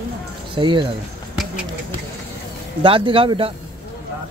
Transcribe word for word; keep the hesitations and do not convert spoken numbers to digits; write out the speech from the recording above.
सही है दादा. दांत दिखा बेटा.